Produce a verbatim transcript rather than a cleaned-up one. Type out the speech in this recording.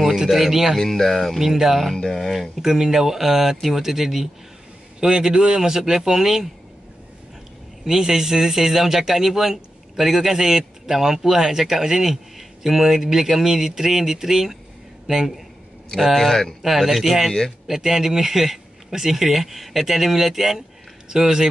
Water trading lah. Minda. Minda. Minda eh. Ke minda uh, team water trading. So yang kedua masuk platform ni. Ni saya, saya, saya sedang bercakap ni pun, kalau ikutkan saya tak mampu lah nak cakap macam ni. Cuma bila kami di train, di train dan latihan, uh, ha, latihan, latihan, eh? Latihan demi bahasa Inggeris eh. Latihan demi latihan. So saya